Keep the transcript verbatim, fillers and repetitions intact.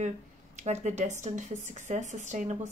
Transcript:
Like the destined for success, sustainable.